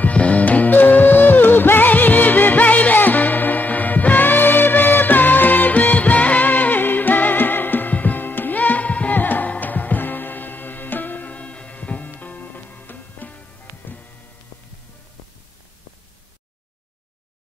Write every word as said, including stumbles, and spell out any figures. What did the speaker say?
And ooh, baby, baby, baby, baby, baby, yeah.